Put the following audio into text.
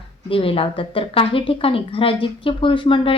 दिवे लावतात. तर काही ठिकाणी घरात जितके पुरुष मंडळी.